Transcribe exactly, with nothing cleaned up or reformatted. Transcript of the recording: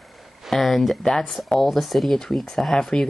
And that's all the Cydia tweaks I have for you.